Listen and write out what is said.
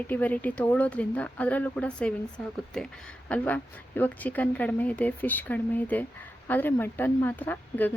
Variety ತೊಗೊಳೋದ್ರಿಂದ ಅದರಲ್ಲೂ ಕೂಡ savings ಆಗುತ್ತೆ ಅಲ್ವಾ? ಇವಾಗ ಚಿಕನ್ ಕಡಿಮೆ ಇದೆ, ಫಿಶ್ ಕಡಿಮೆ ಇದೆ, ಆದರೆ ಮಟನ್ ಮಾತ್ರ.